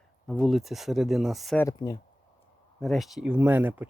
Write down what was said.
На вулиці середина серпня. Нарешті і в мене почали.